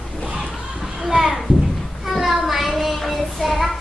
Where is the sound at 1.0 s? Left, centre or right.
Centre.